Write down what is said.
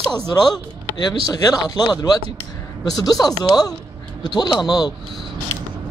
على الزرار، هي مش شغالة، عطلانه دلوقتي، بس تدوس على الزرار بتولع نار.